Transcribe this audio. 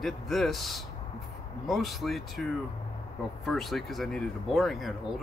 Did this mostly to, well, firstly because I needed a boring head holder.